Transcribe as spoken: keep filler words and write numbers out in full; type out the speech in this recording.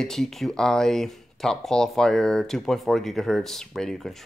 T Q I top qualifier, two point four gigahertz radio control.